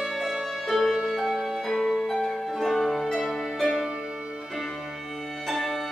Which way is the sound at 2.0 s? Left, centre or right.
Centre.